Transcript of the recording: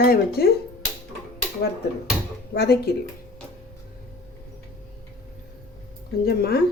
காய வச்சு வறுத்துடலாம், வதக்கிடலாம். கொஞ்சமாக.